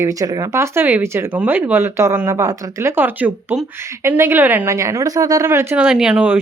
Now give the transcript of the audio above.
വേവിച്ചെടുക്കണം. പാസ്ത വേവിച്ചെടുക്കുമ്പോൾ ഇതുപോലെ തുറന്ന പാത്രത്തിൽ കുറച്ച് ഉപ്പും എന്തെങ്കിലും ഒരെണ്ണ, ഞാനിവിടെ സാധാരണ വെളിച്ചെണ്ണ തന്നെയാണ്.